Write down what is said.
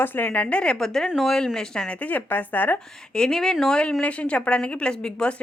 బాస్లో ఏంటంటే రేపొద్దున నో ఎలిమినేషన్ అని అయితే చెప్పేస్తారు. Anyway no elimination చెప్పడానికి plus big boss.